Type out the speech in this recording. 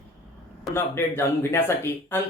पूर्ण अपडेट जाणून घेण्यासाठी.